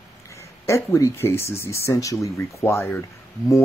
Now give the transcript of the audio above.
Equity cases essentially required more